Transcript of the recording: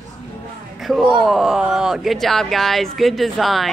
Cool. Good job, guys. Good design.